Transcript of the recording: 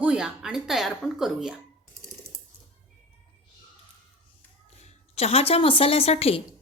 बघूया आणि तयार पण करूया. चहाच्या मसाल्यासाठी.